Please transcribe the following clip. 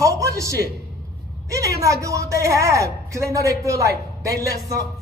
Whole bunch of shit. These niggas not good with what they have. Because they know they feel like they let some.